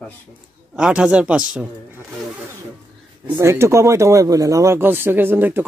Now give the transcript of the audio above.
8500। একটু কমায় টমায় বলেন, আমার দর্শকের জন্য একটু।